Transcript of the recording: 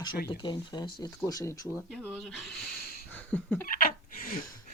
А що таке НФС? Я такого ще не чула. Я тоже.